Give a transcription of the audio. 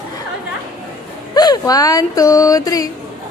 One, two, three.